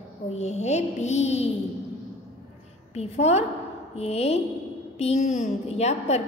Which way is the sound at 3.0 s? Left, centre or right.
Left.